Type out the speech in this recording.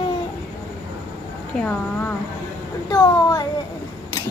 क्या? डॉल।